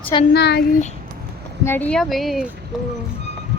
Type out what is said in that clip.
ಚೆನ್ನಾಗಿ ನಡೆಯಬೇಕು.